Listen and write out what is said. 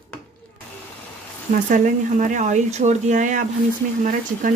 मसाले ने हमारे ऑयल छोड़ दिया है। अब हम इसमें हमारा चिकन।